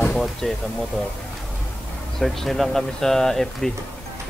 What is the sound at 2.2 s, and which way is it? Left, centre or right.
Speech, centre.